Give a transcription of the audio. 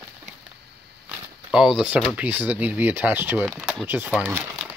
All the separate pieces that need to be attached to it, which is fine.